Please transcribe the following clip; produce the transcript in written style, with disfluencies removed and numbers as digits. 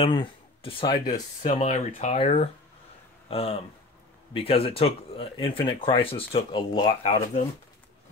Decide to semi-retire because it took Infinite Crisis took a lot out of them.